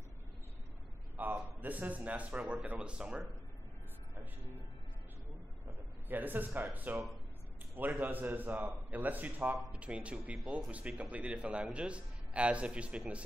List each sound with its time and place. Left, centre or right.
1.1 s a man's voice: right
5.7 s a man's voice: right